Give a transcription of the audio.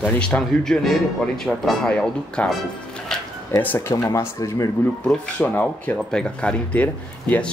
Então a gente tá no Rio de Janeiro e agora a gente vai para Arraial do Cabo. Essa aqui é uma máscara de mergulho profissional, que ela pega a cara inteira, e essa